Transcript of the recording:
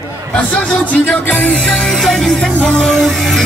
把双手举高，感声拽进风头。